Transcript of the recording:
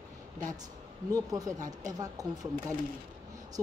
that no prophet had ever come from Galilee. So